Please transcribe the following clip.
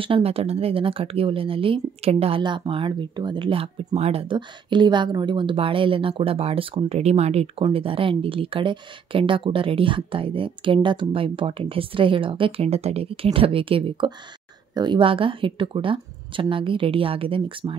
Traditional method ಅಂದರೆ ಇದನ್ನು ಕಟ್ಟಿಗೆ ಒಲೆಯಲ್ಲಿ ಕೆಂಡ ಎಲ್ಲ ಮಾಡಿಬಿಟ್ಟು ಅದರಲ್ಲಿ ಹಾಕ್ಬಿಟ್ಟು ಮಾಡೋದು. ಇಲ್ಲಿ ಇವಾಗ ನೋಡಿ ಒಂದು ಬಾಳೆ ಎಲೆನ ಕೂಡ ಬಾಡಿಸ್ಕೊಂಡು ರೆಡಿ ಮಾಡಿ ಇಟ್ಕೊಂಡಿದ್ದಾರೆ. ಆ್ಯಂಡ್ ಇಲ್ಲಿ ಈ ಕಡೆ ಕೆಂಡ ಕೂಡ ರೆಡಿ ಆಗ್ತಾ ಇದೆ. ಕೆಂಡ ತುಂಬ ಇಂಪಾರ್ಟೆಂಟ್, ಹೆಸರೇ ಹೇಳೋ ಹಾಗೆ ಕೆಂಡ ತಡಿಯೋಕ್ಕೆ ಕೆಂಡ ಬೇಕೇ ಬೇಕು. ಸೊ ಇವಾಗ ಹಿಟ್ಟು ಕೂಡ ಚೆನ್ನಾಗಿ ರೆಡಿ ಆಗಿದೆ, ಮಿಕ್ಸ್ ಮಾಡಿ.